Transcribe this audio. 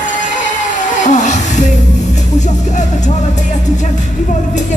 Ah, baby. Och jag ska övertala dig att du kan bli vad du vill.